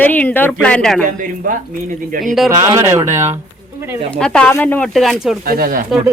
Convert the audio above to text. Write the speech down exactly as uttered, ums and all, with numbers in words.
ഒരു indoor plant ആണ്. വരുമ്പോ മീൻ ഇതിന്റെ ഇൻഡോർ താമര എവിടെയാ? ആ താമരന്റെ മൊട്ട് കാണിച്ചു കൊടുക്കും. തൊട്.